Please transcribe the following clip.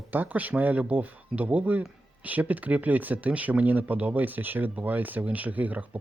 Також моя любов до Вови ще підкріплюється тим, що мені не подобається, що відбувається в інших іграх по